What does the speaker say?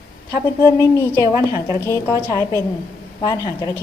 ถ้าเพื่อนๆไม่มีเจลว่านหางจระเข้ก็ใช้เป็นว่านหางจระเข้